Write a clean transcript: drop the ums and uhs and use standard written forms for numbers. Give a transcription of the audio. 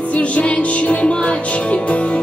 Женщины, мальчики.